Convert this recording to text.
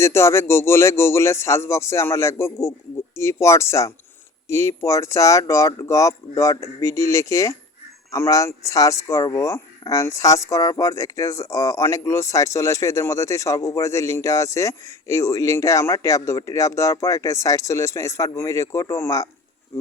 যেতে হবে গুগলে। গুগলের সার্চ বক্সে আমরা লিখবো ই পর্চা, eparcha.gov.bd লিখে আমরা সার্চ করব। সার্চ করার পর একটা অনেকগুলো সাইট চলে আসবে। এদের মধ্যে থেকে সর্ব উপরে যে লিঙ্কটা আছে, এই লিঙ্কটায় আমরা ট্যাপ দেবো। ট্যাপ দেওয়ার পর একটা সাইট চলে আসবে, স্মার্ট ভূমি রেকর্ড ও।